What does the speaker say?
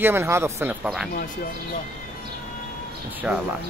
من هذا الصنف طبعا. ما شاء الله. ان شاء الله.